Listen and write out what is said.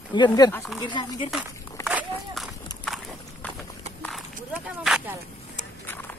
Minggir, minggir. As minggir sah, minggir sah. Buru kan mau budal.